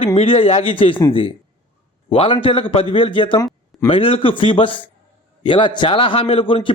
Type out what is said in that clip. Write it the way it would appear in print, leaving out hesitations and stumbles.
Media యాగీ చేసింది. వాలంటీర్లకు 10,000 జీతం, మహిళలకు ఫ్రీ బస్, ఇలా చాలా హామీల గురించి.